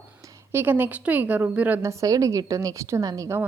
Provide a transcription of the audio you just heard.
ಈಗ ನೆಕ್ಸ್ಟು ಈಗ ರುಬ್ಬಿರೋದನ್ನ ಸೈಡಿಗಿಟ್ಟು ನೆಕ್ಸ್ಟು ನಾನೀಗ.